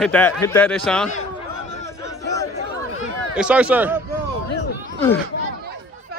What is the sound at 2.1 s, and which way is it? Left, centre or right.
Chatter, centre.